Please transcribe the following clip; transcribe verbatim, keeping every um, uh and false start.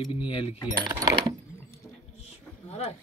भी नहीं है लिखी है।